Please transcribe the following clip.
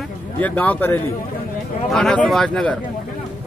ये गांव करेली, थाना सुभाष नगर।